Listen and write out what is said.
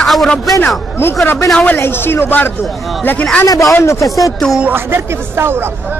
أو ربنا، ممكن ربنا هو اللي هيشيله برضه، لكن أنا بقول له كست وحضرت في الثورة.